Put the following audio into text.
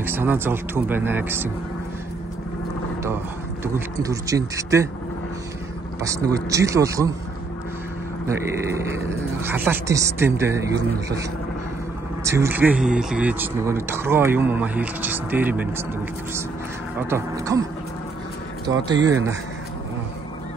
Санаа зоволтгүй байна гэсэн одоо дүгнэлтэнд хүрж ийн. Гэхдээ бас нөгөө жил болгон халаалтын системдээ ер нь бол цэвэрлэгээ хийлгээж, нөгөө нэг тохиргоо юм уу хийлгэж ирсэн дээр юм байна гэсэн дүгнэлт төрсөн. Одоо come. Одоо юу яана?